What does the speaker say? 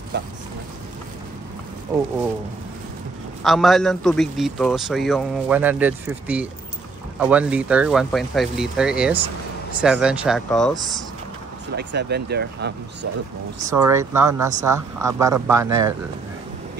Box na. Oo. Ang mahal ng tubig dito, so yung 150, 1 liter, 1.5 liter is 7 shekels. It's like 7 dirhams almost. So right now, nasa Abarbanel.